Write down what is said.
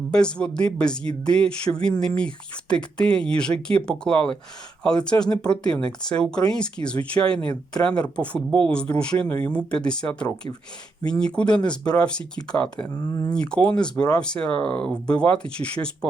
Без води, без їди, щоб він не міг втекти, їжаки поклали. Але це ж не противник, це український звичайний тренер по футболу з дружиною, йому 50 років. Він нікуди не збирався тікати, нікого не збирався вбивати чи щось.